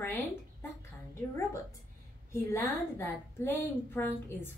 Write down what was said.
Friend, the candy robot. He learned that playing prank is